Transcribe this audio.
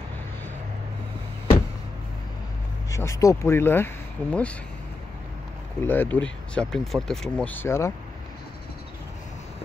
Și stopurile, cum îs, cu LED-uri, se aprind foarte frumos seara.